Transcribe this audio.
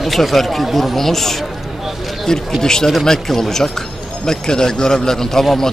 Bu seferki grubumuz ilk gidişleri Mekke olacak. Mekke'de görevlerini tamamladık.